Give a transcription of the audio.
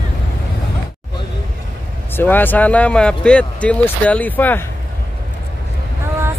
Suasana mabit di Musdalifah. Halo.